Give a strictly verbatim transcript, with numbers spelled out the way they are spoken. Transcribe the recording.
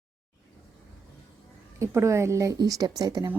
ఇప్పుడు వెళ్ళే ఈ స్టెప్స్ అయితేనేమో.